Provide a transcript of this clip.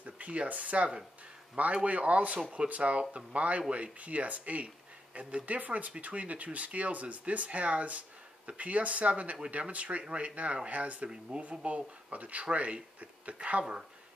The PS7. MyWay also puts out the MyWay PS8. And the difference between the two scales is this has, the PS7 that we're demonstrating right now has the removable, or the tray, the cover.